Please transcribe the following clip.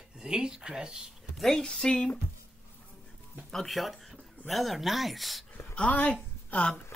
These crisps, they seem, mugshot, rather nice. I am.